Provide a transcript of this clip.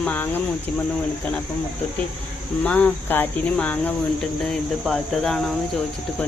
മാങ്ങ മൂച്ചിമെന്ന് വീണിക്കണം. അപ്പം മുത്തുട്ടി ഉമ്മ കാറ്റിന് മാങ്ങ വീണിട്ടുണ്ട്, ഇത് പഴുത്തതാണോ എന്ന് ചോദിച്ചിട്ട്.